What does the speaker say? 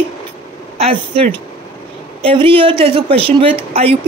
Acid. Every year there's a question with IUPAC.